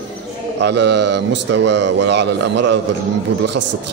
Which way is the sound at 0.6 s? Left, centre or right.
Right.